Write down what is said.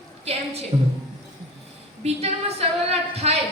કેમ છે? ભીતરમાં સળવળાટ થાય.